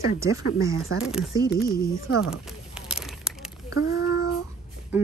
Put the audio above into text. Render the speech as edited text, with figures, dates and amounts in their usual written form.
These are different masks. I didn't see these. Look. Girl.